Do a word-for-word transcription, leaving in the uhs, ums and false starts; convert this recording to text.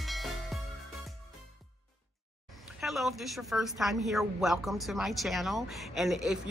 Hello, if this is your first time here, welcome to my channel. And if